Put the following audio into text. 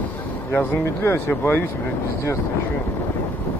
Я замедляюсь, я боюсь, блядь, пиздец, ты чё?